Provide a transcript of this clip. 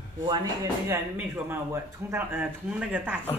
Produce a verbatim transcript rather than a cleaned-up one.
我那个那个没说嘛，我从当呃从那个大庆。